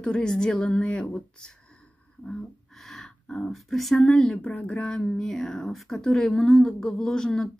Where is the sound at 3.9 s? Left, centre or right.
Left.